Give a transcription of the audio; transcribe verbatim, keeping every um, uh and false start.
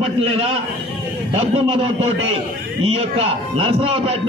లేదా డబ్బు మదంతో ఈ యొక్క నరసరావుపేట.